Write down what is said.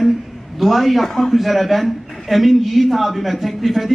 Duayı yapmak üzere ben Emin Yiğit abime teklif edip.